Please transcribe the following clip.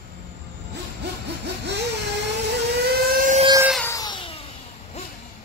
(no speech)